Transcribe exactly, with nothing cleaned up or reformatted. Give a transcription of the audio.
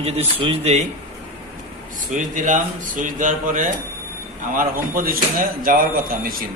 যদি সুইচ দেই, সুইচ দিলাম, সুইচ দেওয়ার পরে আমার হোম পজিশনে যাওয়ার কথা মেশিন।